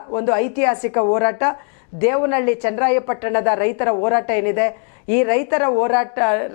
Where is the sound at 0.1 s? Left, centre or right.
Left.